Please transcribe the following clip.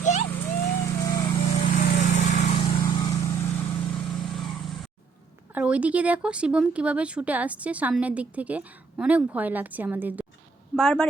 আর ওইদিকে দেখো শিবম কিভাবে ছুটে আসছে সামনের দিক থেকে, অনেক ভয় লাগছে আমাদের। বারবার।